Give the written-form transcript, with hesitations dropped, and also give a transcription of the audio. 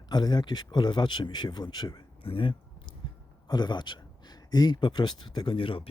Ale jakieś olewacze mi się włączyły, no nie? Olewacze. I po prostu tego nie robię.